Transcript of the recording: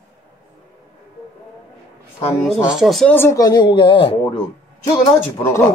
3, 4, 저 써놨을 거 아니에요, 그게. 5, 6. 적어놔지, 번호가.